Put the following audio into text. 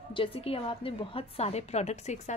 जैसे कि अब आपने बहुत सारे प्रोडक्ट्स एक साथ।